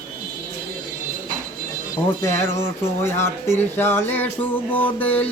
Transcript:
ও 1338 সালে শুভ।